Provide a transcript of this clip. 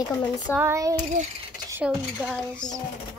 Come inside to show you guys.